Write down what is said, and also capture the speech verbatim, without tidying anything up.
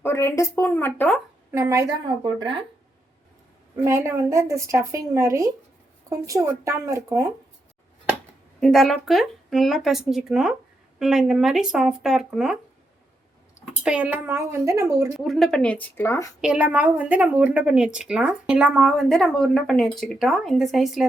ஒரு ரெண்டு ஸ்பூன் மட்டும் நான் மைதா மாவு போடுறேன். மேலே வந்து அந்த ஸ்டஃபிங் மாதிரி கொஞ்சம் ஒட்டாமல் இருக்கும். இந்த அளவுக்கு நல்லா பிசைஞ்சிக்கணும். நல்லா இந்த மாதிரி சாஃப்டாக இருக்கணும். இப்போ எல்லா மாவும் வந்து நம்ம உரு உருண்டை பண்ணி வச்சுக்கலாம். எல்லா மாவும் வந்து நம்ம உருண்டை பண்ணி வச்சுக்கலாம். எல்லா மாவும் வந்து நம்ம உருண்டை பண்ணி வச்சுக்கிட்டோம். இந்த சைஸில்.